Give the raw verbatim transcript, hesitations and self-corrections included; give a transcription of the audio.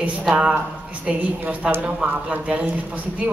Esta, este guiño, esta broma a plantear el dispositivo.